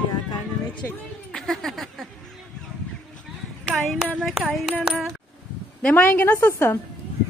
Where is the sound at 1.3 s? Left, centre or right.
Centre.